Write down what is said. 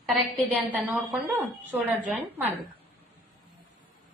Correct ಇದೆ ಅಂತ ನೋಡ್ಕೊಂಡು ಶೋಲ್ಡರ್ ಜಾಯಿಂಟ್ ಮಾಡಬೇಕು.